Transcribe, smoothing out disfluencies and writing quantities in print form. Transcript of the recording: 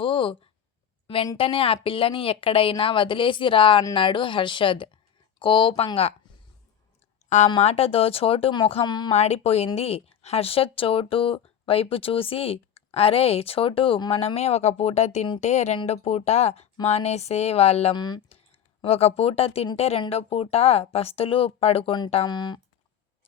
వెంటనే ఆ పిల్లని ఎక్కడైనా వదిలేసి రా అన్నాడు హర్షద్ కోపంగా. ఆ మాటతో చోటూ ముఖం మాడిపోయింది. హర్షద్ చోటూ వైపు చూసి అరేయ్ చోటూ, మనమే ఒక పూట తింటే రెండో పూట మానేసే వాళ్ళం. ఒక పూట తింటే రెండో పూట పస్తులు పడుకుంటాం.